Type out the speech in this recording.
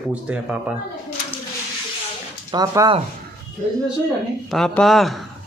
पूछते हैं पापा, पापा, पापा।